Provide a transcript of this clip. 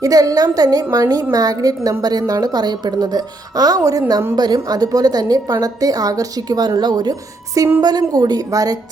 ഇതെല്ലാം തന്നെ മണി magnet number എന്നാണ് പറയപ്പെടുന്നത്. ആ ഒരു നമ്പരും അതുപോലെ തന്നെ പണത്തെ ആകർഷിക്കുവാനുള്ള ഒരു സിമ്പലും കൂടി വരച്ച്.